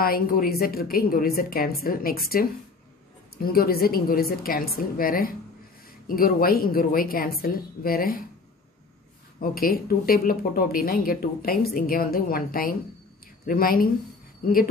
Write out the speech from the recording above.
இங்கே ஒரு இசட் இருக்குது, இங்கே ஒரு Z cancel. Next இங்கே ஒரு இசட், இங்கே ஒரு இசட் கேன்சல். வேறு இங்கே ஒரு ஒய், இங்கே ஒரு ஒய் கேன்சல். வேறு ஓகே, டூ டேபிளில் போட்டோம் அப்படின்னா இங்கே டூ டைம்ஸ், இங்கே வந்து one time, remaining இங்கே.